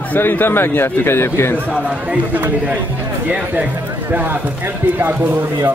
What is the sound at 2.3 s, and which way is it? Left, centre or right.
A man's voice, right.